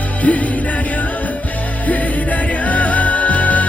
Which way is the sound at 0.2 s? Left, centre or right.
Left.